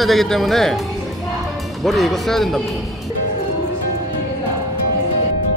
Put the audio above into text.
되기 때문에 머리에 이거 써야 된답니다.